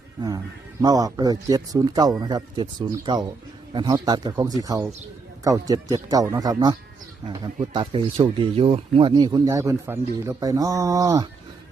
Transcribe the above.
มาออก709นะครับ709กันเขาตัดกับของสีเขา9779นาะครับเนาะ คันผู้ตัดก็สิโชคดีอยู่งวดนี้คุณยายเพิ่นฝันดีแล้วไปเนาะ